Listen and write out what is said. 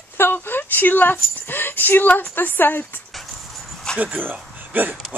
No, she left. She left the set. Good girl. Good girl.